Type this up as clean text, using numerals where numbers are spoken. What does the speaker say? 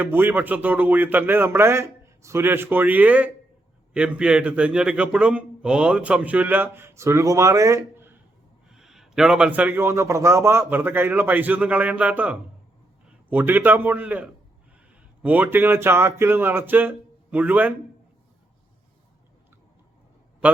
ഭൂരിപക്ഷത്തോടു കൂടി തന്നെ നമ്മുടെ സുരേഷ് ഗോപിയെ MP ആയിട്ട് തിരഞ്ഞെടുക്കപ്പെടും. യാതൊരു സംശയമില്ല. സുനിൽകുമാറെ, ഞങ്ങളുടെ മത്സരിക്ക് പോകുന്ന പ്രതാപ, വെറുതെ കയ്യിലുള്ള പൈസയൊന്നും കളയണ്ട കേട്ടോ. വോട്ട് കിട്ടാൻ പോണില്ല. വോട്ടിങ്ങനെ ചാക്കിൽ നിറച്ച് മുഴുവൻ.